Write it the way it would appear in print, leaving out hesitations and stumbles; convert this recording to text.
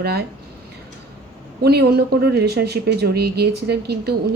রায়। উনি অন্য কোনো রিলেশনশিপে জড়িয়ে গিয়েছিলেন, কিন্তু উনি